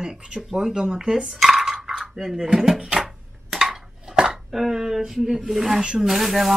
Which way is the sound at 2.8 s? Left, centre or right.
Centre.